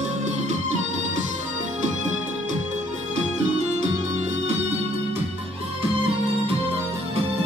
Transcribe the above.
(no speech)